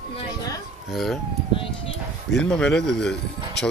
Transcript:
He. Bilmem öyle dedi.